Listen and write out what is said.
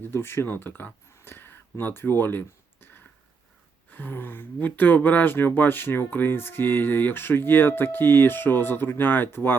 Дідовщина така в Натвіолі. Будьте обережні, обачні, українські. Якщо є такі, що затрудняють вас.